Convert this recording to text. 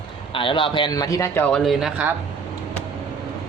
แล้วเราแพนมาที่หน้าจอกันเลยนะครับ